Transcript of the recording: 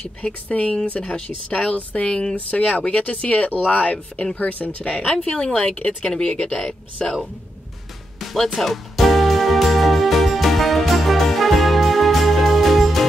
She picks things and how she styles things. So yeah, we get to see it live in person today. I'm feeling like it's gonna be a good day, so let's hope.